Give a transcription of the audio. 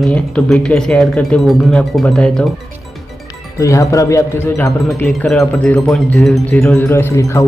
है। तो बीट कैसे ऐड करते हैं वो भी मैं आपको बता देता हूँ। तो यहाँ पर अभी आप देखते हो जहाँ पर मैं क्लिक कर रहा हूँ यहाँ पर 0.000 ऐसे लिखा हुआ।